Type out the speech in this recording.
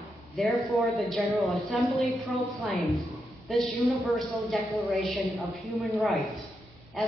Therefore, the General Assembly proclaims this Universal Declaration of Human Rights.